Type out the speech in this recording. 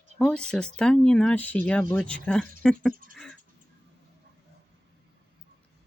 Ось останні наші яблучка.